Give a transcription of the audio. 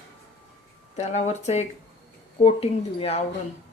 त्याला वरचं एक कोटिंग देऊया, आवरण.